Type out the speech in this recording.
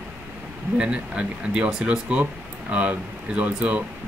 Then the oscilloscope is also